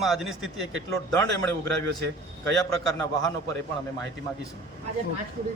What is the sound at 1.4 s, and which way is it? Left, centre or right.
Speech, centre.